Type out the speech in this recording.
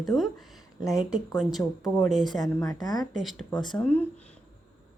లైట్కి కొంచెం ఉప్పు కూడా వేసాను అనమాట టేస్ట్ కోసం.